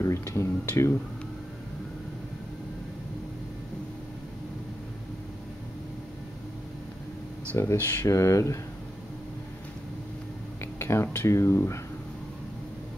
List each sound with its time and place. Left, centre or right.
0.0 s a sound: left
7.5 s speech: left
10.6 s speech: left